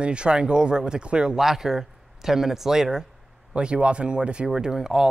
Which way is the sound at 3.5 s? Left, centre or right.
Right.